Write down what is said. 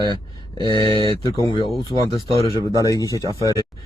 Tylko mówię, usuwam te story, żeby dalej nie siać afery.